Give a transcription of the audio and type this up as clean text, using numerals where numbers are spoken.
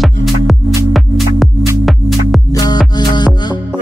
(no speech)